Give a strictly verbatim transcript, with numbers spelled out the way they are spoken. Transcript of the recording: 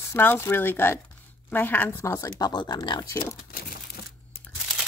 Smells really good. My hand smells like bubblegum now too.